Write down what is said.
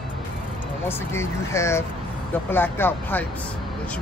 And once again, you have the blacked out pipes that you